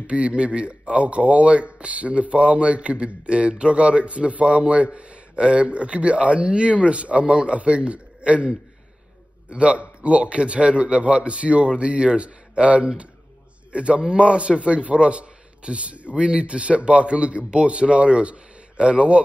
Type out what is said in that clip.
Be maybe alcoholics in the family, could be drug addicts in the family. It could be a numerous amount of things in that little kid's head that they've had to see over the years. And it's a massive thing for us to, we need to sit back and look at both scenarios. And a lot